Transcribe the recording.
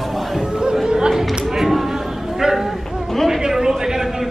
Kurt, I got a rule, they gotta.